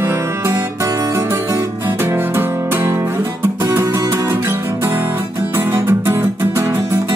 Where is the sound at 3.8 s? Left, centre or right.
Right.